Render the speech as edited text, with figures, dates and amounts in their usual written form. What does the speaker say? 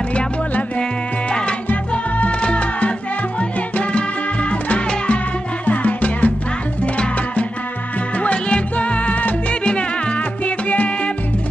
Yabula. Way leen ko Seydina Siise.